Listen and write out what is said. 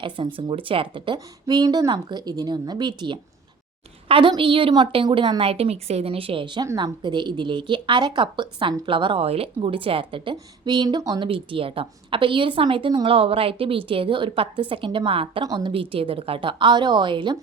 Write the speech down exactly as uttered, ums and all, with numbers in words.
എസൻസും കൂടി ചേർത്തിട്ട് വീണ്ടും നമുക്ക് ഇതിനൊന്ന് ബീറ്റ് ചെയ്യാം. അതും ഈ ഒരു മുട്ടയും കൂടി നന്നായിട്ട് മിക്സ് ചെയ്തതിന് ശേഷം നമുക്കിത് ഇതിലേക്ക് അര cup sunflower oil കൂടി ചേർത്തിട്ട് വീണ്ടും ഒന്ന് ബീറ്റ് ചെയ്യാം കേട്ടോ. അപ്പോൾ ഈ ഒരു സമയത്ത് നിങ്ങൾ ഓവറായിട്ട് ബീറ്റ് ചെയ്ത് ഒരു പത്ത് സെക്കൻഡ് മാത്രം ഒന്ന് ബീറ്റ് ചെയ്തെടുക്കാം കേട്ടോ. ആ ഒരു ഓയിലും.